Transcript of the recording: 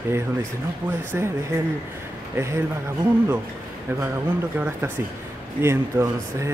Es donde dice, no puede ser, es el vagabundo que ahora está así. Y entonces.